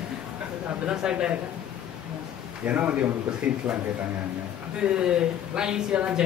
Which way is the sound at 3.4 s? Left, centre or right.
Right.